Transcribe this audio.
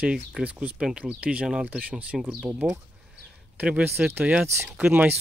Cei crescuți pentru tijă înaltă și un singur boboc, trebuie să tăiați cât mai